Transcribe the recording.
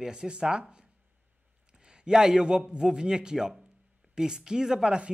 Acessar. E aí eu vou vir aqui, ó, pesquisa para fins.